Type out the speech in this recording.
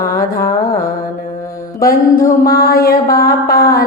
बंधू माय बापा.